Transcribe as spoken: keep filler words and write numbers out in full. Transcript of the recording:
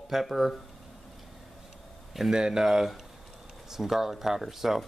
Pepper, and then uh, some garlic powder. So.